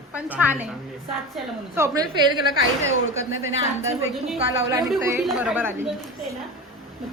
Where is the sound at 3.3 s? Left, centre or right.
Right.